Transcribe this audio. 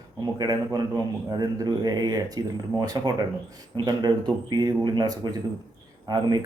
മമ്മൂക്കയുടെ എന്ന് പറഞ്ഞിട്ട് അതെന്തൊരു AI ചെയ്തിട്ടുള്ളൊരു മോശം ഫോട്ടോ ആയിരുന്നു. നിങ്ങൾ കണ്ടിട്ട് ഒരു തൊപ്പി കൂളിംഗ് ഗ്ലാസ്സൊക്കെ വെച്ചിട്ട് ആകെ.